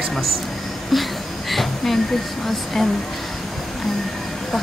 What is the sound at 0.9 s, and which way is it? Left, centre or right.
Speech, centre.